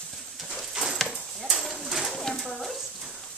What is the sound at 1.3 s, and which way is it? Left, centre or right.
Bird, centre.